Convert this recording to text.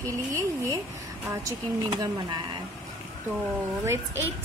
के लिए ये चिकन जिंगर बनाया है। तो let's eat.